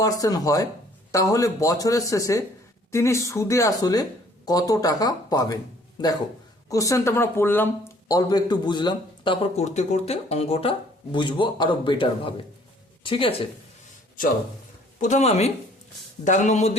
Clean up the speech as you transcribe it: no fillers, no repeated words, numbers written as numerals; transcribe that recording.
Percent হয়, তাহলে বছরের শেষে তিনি সুদে আসলে কত টাকা পাবেন? দেখো, কোশ্চেনটা আমরা পড়লাম, অল্প একটু বুঝলাম, তারপর করতে করতে অঙ্কটা বুঝবো আরও বেটারভাবে। ঠিক আছে, চলো প্রথমে আমি দাগ নম্বর।